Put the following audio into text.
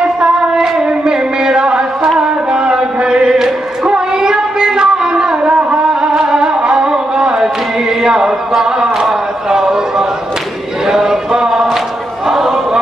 साए में मेरा सारा घर, कोई अपना न रहा। आओ गाजी अब्बास, आओ गाजी अब्बास, आओ।